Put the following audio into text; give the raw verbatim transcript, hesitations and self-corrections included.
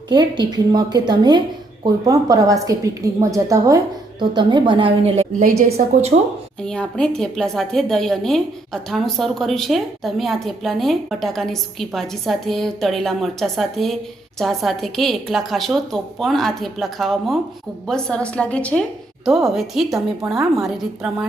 કે ટિફિનમાં કે તમે કોઈ પણ પ્રવાસ કે પિકનિકમાં જતા હોય તો તમે બનાવીને લઈ જઈ શકો છો. અહીંયા આપણે થેપલા સાથે દહીં અને અથાણું સર્વ કર્યું છે. તમે આ થેપલાને બટાકાની સૂકી ભાજી સાથે, તળેલા મરચાં સાથે, ચા સાથે કે એકલા ખાશો તો પણ આ થેપલા ખાવામાં ખૂબ જ સરસ લાગે છે. તો હવેથી તમે પણ આ મારી રીત પ્રમાણે.